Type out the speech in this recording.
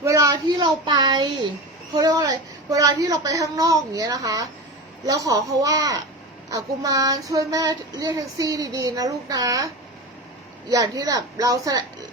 เวลาที่เราไป เขาเรียกว่าอะไร เวลาที่เราไปข้างนอกอย่างเงี้ยนะคะ เราขอเขาว่าอากุมารช่วยแม่เรียกแท็กซี่ดีๆนะลูกนะ อย่างที่แบบเราแสด